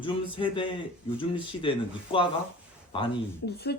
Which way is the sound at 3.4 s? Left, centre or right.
Left.